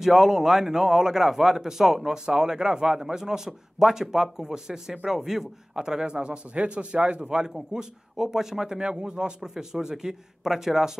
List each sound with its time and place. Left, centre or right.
0.0 s a man's voice: centre
5.9 s a man's voice: centre
7.5 s a man's voice: centre